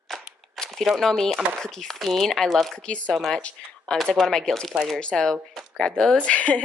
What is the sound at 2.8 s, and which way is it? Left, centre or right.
Speech, left.